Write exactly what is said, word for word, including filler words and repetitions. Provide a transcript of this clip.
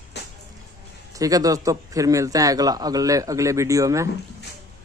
ठीक है दोस्तों, फिर मिलते हैं अगला अगले अगले वीडियो में।